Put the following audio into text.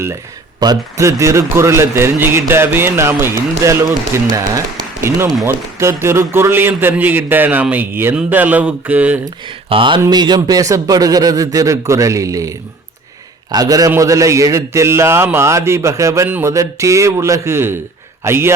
10 திருக்குறளை தெரிஞ்சுக்கிட்டாவே நாம் இந்த அளவுக்குன்னா, இன்னும் மொத்த திருக்குறளையும் தெரிஞ்சுக்கிட்டா நாம் எந்த அளவுக்கு ஆன்மீகம் பேசப்படுகிறது திருக்குறளிலே. அகர முதல எழுத்தெல்லாம் ஆதி பகவன் முதற்றே உலகு. ஐயா.